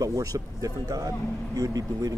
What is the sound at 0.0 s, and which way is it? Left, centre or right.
Speech, right.